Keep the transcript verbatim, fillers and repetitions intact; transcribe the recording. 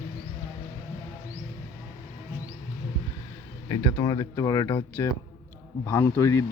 এটা তোমরা দেখতে পারো, এটা হচ্ছে ভাং তৈরির।